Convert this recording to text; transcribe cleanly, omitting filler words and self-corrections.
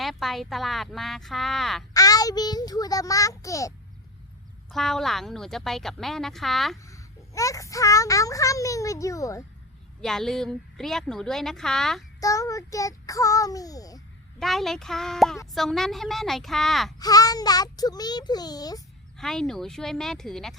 ม่ไปตลาดมาค่ะ I've been to the market. คราวหลังหนูจะไปกับแม่นะคะ Next time I'm coming with you. อย่าลืมเรียกหนูด้วยนะคะ Don't forget call me. ได้เลยค่ะ ส่งนั่นให้แม่หน่อยค่ะ Hand that to me, please. ให้หนูช่วยแม่ถือนะคะ